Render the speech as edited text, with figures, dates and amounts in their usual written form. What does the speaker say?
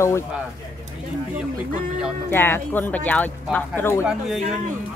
រូច បាទនិយាយពីគុណប្រយោជន៍ ចាគុណប្រយោជន៍របស់ក្រូច បានវាយើង។